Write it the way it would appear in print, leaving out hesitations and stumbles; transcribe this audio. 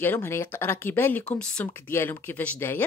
ديالهم. هنايا راه كيبان لكم السمك ديالهم كيفاش داير.